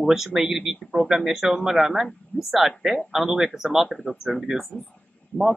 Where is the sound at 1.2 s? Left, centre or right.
Centre.